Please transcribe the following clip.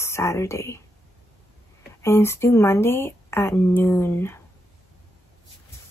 Saturday. And it's due Monday at noon.